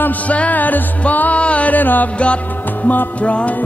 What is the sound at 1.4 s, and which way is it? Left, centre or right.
Music, left.